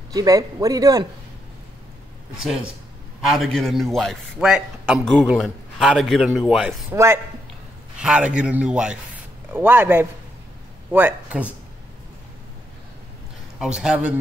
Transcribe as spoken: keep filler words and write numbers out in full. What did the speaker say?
Gee, babe, what are you doing? It says how to get a new wife. What? I'm Googling how to get a new wife. What? How to get a new wife. Why, babe? What? Because I was having